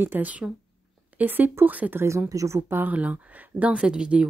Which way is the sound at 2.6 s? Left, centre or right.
Right.